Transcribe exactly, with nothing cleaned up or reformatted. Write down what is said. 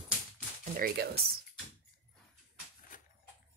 And there he goes.